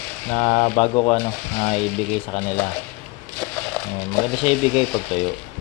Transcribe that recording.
Na bago ko ibigay sa kanila. Ayan, maganda siya ibigay pag tuyo.